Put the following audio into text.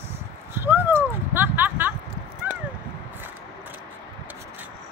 Woo!